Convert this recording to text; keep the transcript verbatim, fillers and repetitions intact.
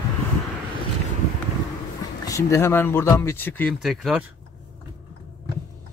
Şimdi hemen buradan bir çıkayım tekrar.